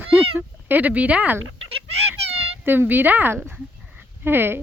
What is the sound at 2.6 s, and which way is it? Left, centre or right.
Speech, right.